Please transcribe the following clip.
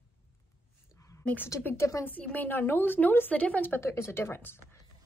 Makes such a big difference. You may not notice the difference, but there is a difference.